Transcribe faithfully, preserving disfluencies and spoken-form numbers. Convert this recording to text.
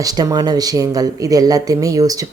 கஷ்டமான விஷயங்கள், இது எல்லாத்தையுமே யோசிச்சு.